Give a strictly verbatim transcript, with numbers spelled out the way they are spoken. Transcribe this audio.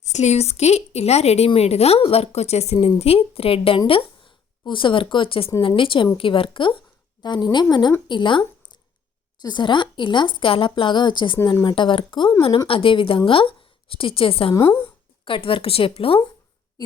స్లీవ్స్కి ఇలా రెడీమేడ్గా వర్క్ వచ్చేసింది. Thread and పూస వర్క్ వచ్చేసిందండి, చెమ్కీ వర్క్. దానినే మనం ఇలా చూసారా, ఇలా స్కాలప్ లాగా వచ్చేసింది అనమాట వర్క్. మనం అదే విధంగా స్టిచ్ చేసాము కట్ వర్క్ షేప్లో.